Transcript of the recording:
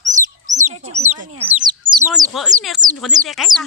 Mos nyuam qhuav wb nyuam qhuav ntes ntes qaib tag.